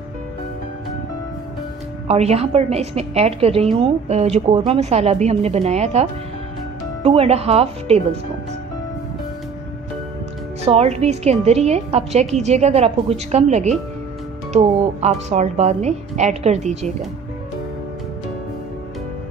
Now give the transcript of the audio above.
और यहाँ पर मैं इसमें ऐड कर रही हूँ जो कोरमा मसाला भी हमने बनाया था, 2.5 टेबलस्पून। सॉल्ट भी इसके अंदर ही है, आप चेक कीजिएगा, अगर आपको कुछ कम लगे तो आप सॉल्ट बाद में ऐड कर दीजिएगा।